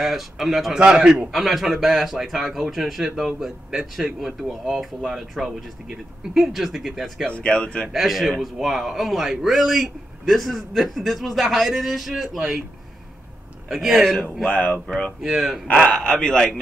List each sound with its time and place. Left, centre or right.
0.0 s a man's voice: centre
0.7 s a man's voice: centre
1.4 s a man's voice: centre
7.2 s speech: centre
7.9 s a man's voice: centre
13.7 s a man's voice: centre
14.5 s speech: left
15.2 s a man's voice: centre
15.6 s speech: centre